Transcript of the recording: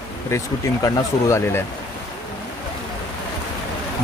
Rescue टीमकडनं सुरू झालेलं आहे.